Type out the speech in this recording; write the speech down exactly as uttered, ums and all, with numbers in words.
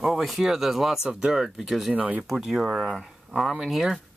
Over here there's lots of dirt because, you know, you put your uh, arm in here.